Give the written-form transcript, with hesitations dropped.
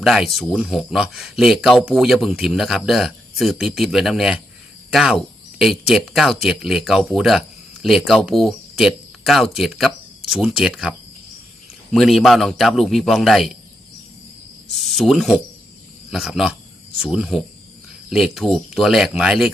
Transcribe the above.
ได้ 06 เนาะเลขเก่าปูอย่าเพิ่งถิ่มนะครับ เด้อซื้อติดติดๆไว้น้ำแน่9เอย797เลขเก่าปูเด้อเลขเก่าปู797กับ 07 ครับ มือนี้บ้าวหนองจับลูกมีปองได้ 06 นะครับเนาะ06 เลขทูบตัวแรกหมายเลข